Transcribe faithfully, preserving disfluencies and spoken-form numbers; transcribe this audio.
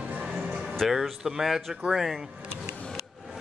There's the magic ring.